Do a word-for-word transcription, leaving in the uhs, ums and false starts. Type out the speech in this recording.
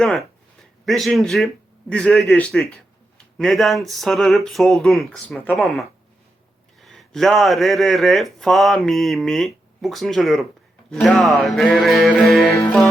Değil mi? Beşinci dizeye geçtik. Neden sararıp soldun kısmı, tamam mı? La, re, re, re, fa, mi, mi. Bu kısmını çalıyorum. La, re, re, re, fa.